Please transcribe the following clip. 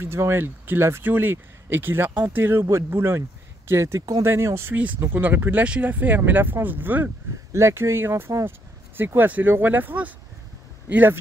Devant elle, qui l'a violée et qui l'a enterrée au bois de Boulogne, qui a été condamné en Suisse, donc on aurait pu lâcher l'affaire, mais la France veut l'accueillir en France. C'est quoi? C'est le roi de la France? Il a